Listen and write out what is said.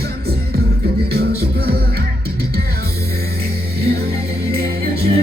밤새도록 흔들고 싶어. 편하게.